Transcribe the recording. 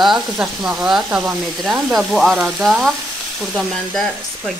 Qızartmağa davam edirəm və bu arada burada məndə spagetti.